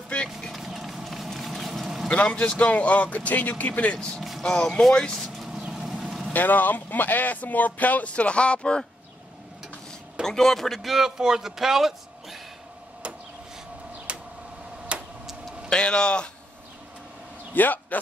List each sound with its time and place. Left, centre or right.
0.5 s run: centre
2.0 s speech: left
4.4 s speech: centre
5.7 s a sound: centre
6.3 s speech: left; by 8.8 s centre
10.2 s a man's voice: centre
14.1 s a sound: right
14.9 s tick-tock: right
15.7 s speech: centre
17.6 s speech: left